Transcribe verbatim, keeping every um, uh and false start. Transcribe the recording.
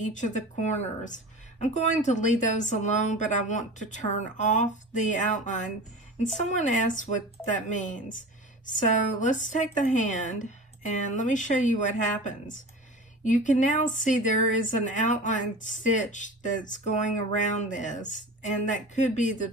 Each of the corners. I'm going to leave those alone, but I want to turn off the outline. And someone asked what that means. So let's take the hand and let me show you what happens. You can now see there is an outline stitch that's going around this, and that could be the